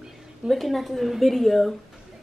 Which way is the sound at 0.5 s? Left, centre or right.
Centre.